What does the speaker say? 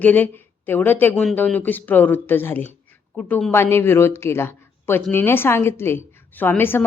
गेले तेवढं ते गुंतवणुकीस प्रवृत्त झाले. कुटुंबाने विरोध केला. पत्नीने सांगितले, स्वामी.